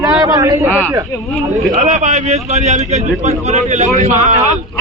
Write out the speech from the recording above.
હાલો ભાઈ, 20 મારી આવી ગઈ સુપર ક્વોલિટી લંગડી માલ.